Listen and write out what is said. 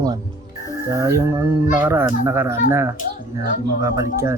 Kaya yung ang nakaraan, nakaraan na. Hindi na natin mababalik yan.